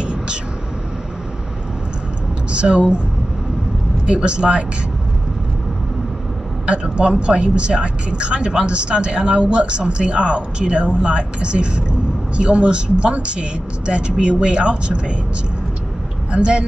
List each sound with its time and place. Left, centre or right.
0.0 s vehicle: right
2.5 s speech: right
4.0 s speech: right
6.6 s speech: right
16.3 s speech: right